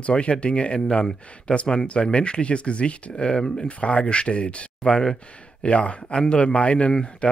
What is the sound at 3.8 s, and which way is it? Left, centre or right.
Speech, left.